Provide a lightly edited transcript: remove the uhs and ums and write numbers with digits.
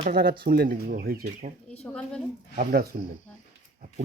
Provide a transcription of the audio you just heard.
কটা নাগাদ শুনলেন এগুলো হয়েছে এরকম? এই সকালবেলা। আপনারা শুনলেন? হ্যাঁ। আর।